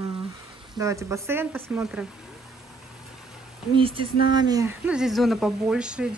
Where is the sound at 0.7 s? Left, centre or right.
Centre.